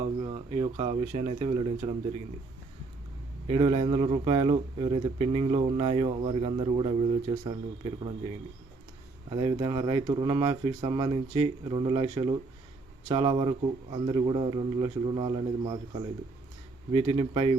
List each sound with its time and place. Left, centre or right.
0.2 s speech: centre
3.4 s speech: right
9.3 s speech: centre
16.9 s speech: right